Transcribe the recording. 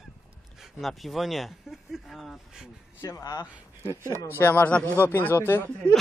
Na piwo nie. Siema. Siema, masz na piwo 5 zł?